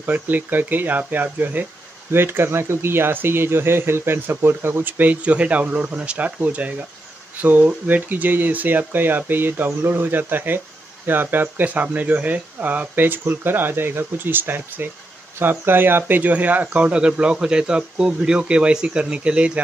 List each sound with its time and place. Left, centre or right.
0.0 s speech: right
4.8 s speech: right